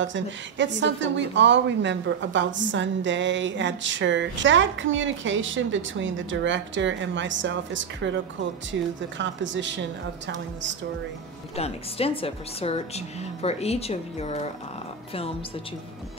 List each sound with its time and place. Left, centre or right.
0.0 s a woman's voice: right
11.5 s a woman's voice: left